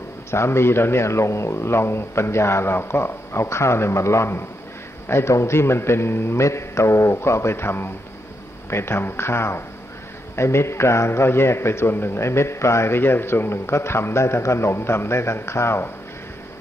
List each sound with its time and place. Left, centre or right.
0.3 s a man's voice: left